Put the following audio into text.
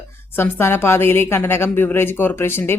സംസ്ഥാന പാതയിലെ കണ്ടനകം ബിവറേജ് കോർപ്പറേഷന്റെ